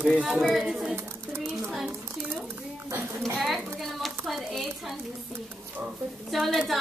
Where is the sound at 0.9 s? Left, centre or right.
Right.